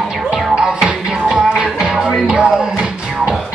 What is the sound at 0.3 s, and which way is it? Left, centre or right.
Music, centre.